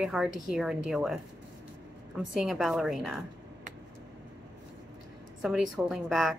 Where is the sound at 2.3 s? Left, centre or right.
Centre.